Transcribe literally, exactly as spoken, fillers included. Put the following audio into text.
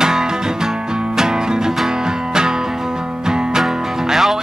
I always